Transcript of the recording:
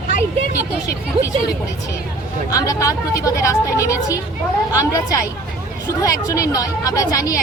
কিন্তু সেই ফুলটি ঝরে পড়েছে। আমরা তার প্রতিবাদে রাস্তায় নেমেছি। আমরা চাই শুধু একজনের নয়, আমরা জানি।